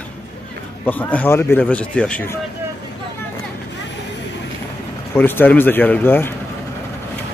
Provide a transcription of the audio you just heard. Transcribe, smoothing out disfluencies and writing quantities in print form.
Baxın, əhali belə vəziyyətdə yaşayır. Polislərimiz də gəliblər.